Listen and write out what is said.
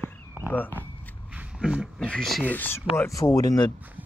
But if you see, it's right forward in the